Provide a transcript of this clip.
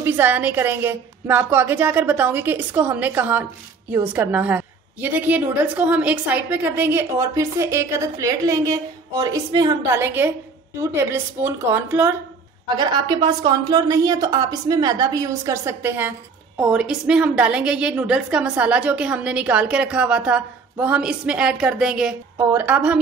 भी ज़ाया नहीं करेंगे। मैं आपको आगे जाकर बताऊंगी कि इसको हमने कहाँ यूज़ करना है। ये देखिए, नूडल्स को हम एक साइड पे कर देंगे और फिर से एक अदद प्लेट लेंगे और इसमें हम डालेंगे 2 tablespoon cornflour. अगर आपके पास कॉर्नफ्लोर नहीं है तो आप इसमें मैदा भी यूज़ कर सकते हैं। और इसमें हम डालेंगे ये नूडल्स का मसाला जो कि हमने निकाल के रखा हुआ था, वो हम इसमें ऐड कर देंगे। और अब हम